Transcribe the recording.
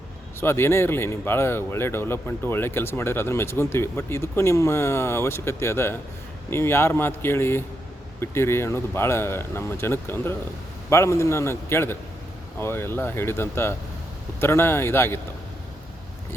So ಅದೇನೇ ಇರಲಿ, ನೀವು ಭಾಳ ಒಳ್ಳೆಯ ಡೆವಲಪ್ಮೆಂಟು, ಒಳ್ಳೆಯ ಕೆಲಸ ಮಾಡಿದ್ರೆ ಅದನ್ನು ಮೆಚ್ಕೊತೀವಿ. ಬಟ್ ಇದಕ್ಕೂ ನಿಮ್ಮ ಅವಶ್ಯಕತೆ ಅದ. ನೀವು ಯಾರ ಮಾತು ಕೇಳಿ ಬಿಟ್ಟಿರಿ ಅನ್ನೋದು ಭಾಳ ನಮ್ಮ ಜನಕ್ಕೆ, ಅಂದ್ರೆ ಭಾಳ ಮಂದಿನ ನಾನು ಕೇಳಿದೆ, ಅವಾಗೆಲ್ಲ ಹೇಳಿದಂಥ ಉತ್ತರನೇ ಇದಾಗಿತ್ತು.